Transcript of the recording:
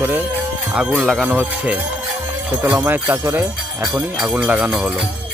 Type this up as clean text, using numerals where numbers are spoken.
আগুন লাগানো হচ্ছে। শীতলা মায়ের চাচরে এখনই আগুন লাগানো হলো।